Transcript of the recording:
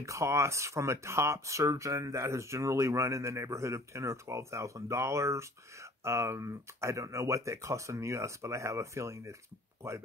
Costs from a top surgeon that has generally run in the neighborhood of $10,000 or $12,000. I don't know what that costs in the U.S., but I have a feeling it's quite a bit.